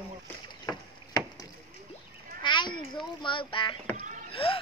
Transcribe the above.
Thank you មើលប៉ា។